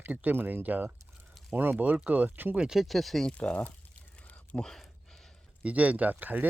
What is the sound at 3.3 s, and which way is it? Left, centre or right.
Speech, centre.